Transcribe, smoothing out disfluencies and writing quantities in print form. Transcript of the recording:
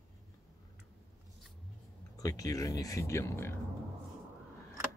Какие же они офигенные.